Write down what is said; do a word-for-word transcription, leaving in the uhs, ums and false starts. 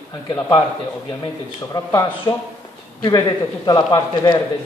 Anche la parte ovviamente di sovrappasso. Qui vedete tutta la parte verde.